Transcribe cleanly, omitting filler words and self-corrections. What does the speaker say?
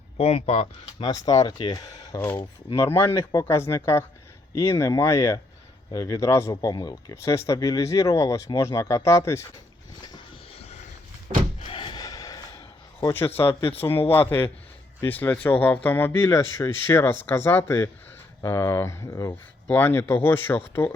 Помпа на старті в нормальних показниках і немає відразу помилки. Все стабілізувалось, можна кататись. Хочеться підсумувати після цього автомобіля, що ще раз сказати в плані того, що хто.